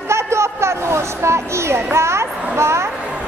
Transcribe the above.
Подготовка, ножка. И раз, два.